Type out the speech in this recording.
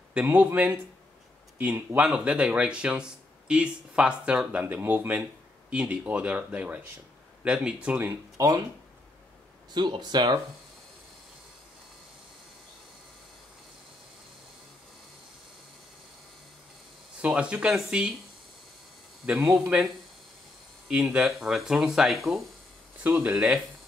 The movement in one of the directions is faster than the movement in the other direction. Let me turn it on to observe. So as you can see, the movement in the return cycle to the left